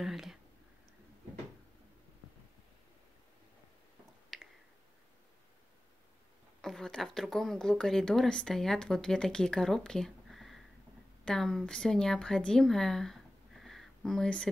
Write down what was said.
Вот, а в другом углу коридора стоят вот две такие коробки. Там все необходимое мы